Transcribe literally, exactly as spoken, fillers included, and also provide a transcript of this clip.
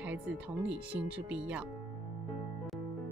孩子同理心之必要。